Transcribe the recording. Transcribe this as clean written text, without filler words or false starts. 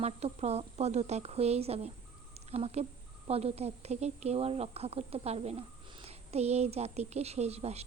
আমার তো পদত্যাগ হয়েই যাবে, আমাকে পদত্যাগ থেকে কেউ আর রক্ষা করতে পারবে না। তাই এই জাতিকে শেষ।